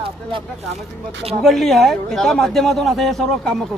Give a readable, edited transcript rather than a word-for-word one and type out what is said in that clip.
उघडली आहे. त्याच्या माध्यमातून आता हे सर्व कामं करू.